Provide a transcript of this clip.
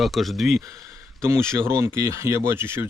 Також дві, тому що гронки я бачу, що в